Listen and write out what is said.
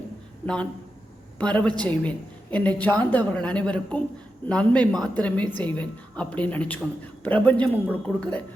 நான் பரவச் செய்வேன். என்னை சார்ந்தவர்கள் அனைவருக்கும் நன்மை மாத்திரமே செய்வேன் அப்படின்னு நினச்சிக்கோங்க. பிரபஞ்சம் உங்களுக்கு கொடுக்குற.